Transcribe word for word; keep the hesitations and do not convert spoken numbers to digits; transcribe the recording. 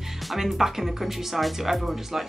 I'm in back in the countryside, so everyone just likes